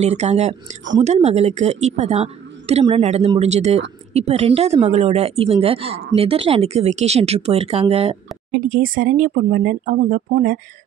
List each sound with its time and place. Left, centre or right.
0.0 s a woman's voice: right
8.5 s speech: right